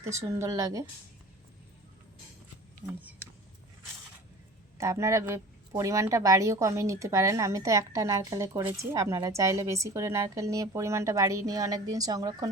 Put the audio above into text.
সুন্দর লাগে। তা আপনারা পরিমাণটা বাড়িয়েও কমিয়ে নিতে পারেন। আমি তো একটা নারকেলে করেছি, আপনারা চাইলে বেশি করে নারকেল নিয়ে পরিমাণটা বাড়িয়ে নিয়ে অনেক দিন সংরক্ষণ।